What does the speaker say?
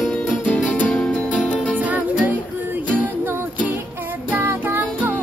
寒い冬の日枝が。